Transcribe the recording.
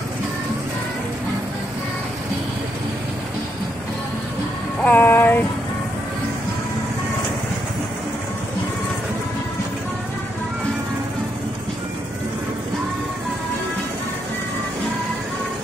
Hai.